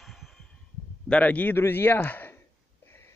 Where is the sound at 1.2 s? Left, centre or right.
Left.